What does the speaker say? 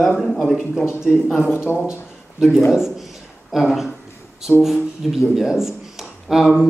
Avec une quantité importante de gaz, sauf du biogaz.